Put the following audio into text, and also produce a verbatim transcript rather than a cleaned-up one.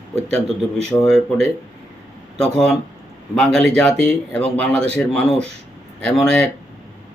অত্যন্ত দুর্বিষহ হয়ে পড়ে। তখন বাঙালি জাতি এবং বাংলাদেশের মানুষ এমন এক।